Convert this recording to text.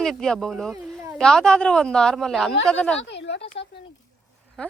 ಇದೆಯಾ ಬೌಲು? ಯಾವ್ದಾದ್ರೂ ಒಂದು ನಾರ್ಮಲ್ ಅಂತದನ್ನ. ಲೋಟ ಸಾಕು ನನಗೆ. ಹಾ?